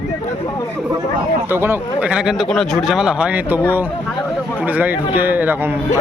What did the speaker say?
তো কোনো এখানে কিন্তু কোনো ঝুট ঝামেলা হয়নি, তবুও পুলিশ গাড়ি ঢুকে এরকম।